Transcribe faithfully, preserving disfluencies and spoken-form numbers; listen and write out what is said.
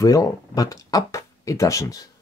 Well, but up it doesn't.